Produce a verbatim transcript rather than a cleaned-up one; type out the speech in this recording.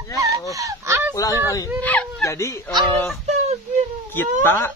Oh, ulangi, ulangi. Jadi eh, kita.